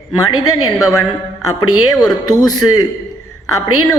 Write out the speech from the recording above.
மனிதன் என்பவன் அப்படியே ஒரு தூசு அப்படின்னு.